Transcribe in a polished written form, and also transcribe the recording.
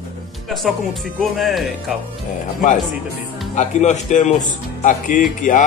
Olha só como ficou, né, Cal? É, rapaz, aqui nós temos aqui quiabo.